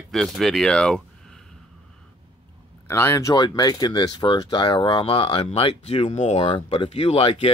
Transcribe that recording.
This video, and I enjoyed making this first diorama. I might do more, but if you like it,